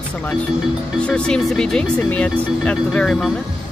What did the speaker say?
So much. Sure seems to be jinxing me at the very moment.